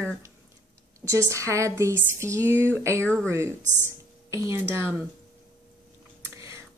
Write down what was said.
Just had these few air roots, and